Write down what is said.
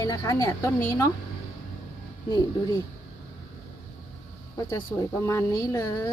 นะคะ เนี่ยต้นนี้เนาะ นี่ดูดิ ก็จะสวยประมาณนี้เล